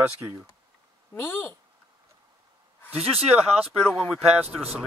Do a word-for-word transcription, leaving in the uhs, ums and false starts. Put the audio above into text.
Rescue you. Me. Did you see a hospital when we passed through Salinas?